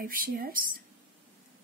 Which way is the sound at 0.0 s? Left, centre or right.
Right.